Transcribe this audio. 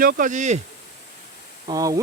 여기까지.